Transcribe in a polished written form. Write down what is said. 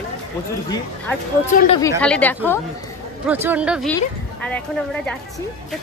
প্রচুর ভিড় আর প্রচন্ড ভিড়, খালি দেখো প্রচন্ড ভিড়। আর এখন আমরা যাচ্ছি। তো।